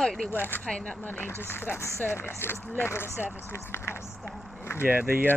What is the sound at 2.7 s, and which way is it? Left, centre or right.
Speech, left.